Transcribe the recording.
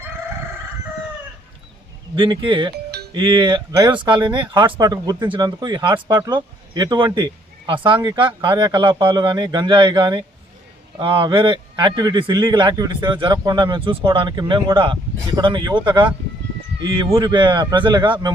దీనికి ఈ drivers colony hotspot గుర్తించినందుకు ఈ హాట్స్పాట్లో ఎటువంటి అసాంఘిక కార్యకలాపాలు కానీ, గంజాయి కానీ, వేరే activities, illegal activities ఏవో జరగకుండా మేము చూసుకోవడానికి మేము కూడా ఇక్కడ యువతగా, ఈ ఊరి ప్రజలుగా మేము.